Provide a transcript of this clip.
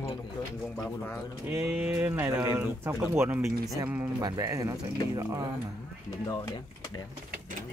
Cái này là sau cấp nguồn mà mình xem bản vẽ thì nó sẽ ghi rõ mà. Đo đéo.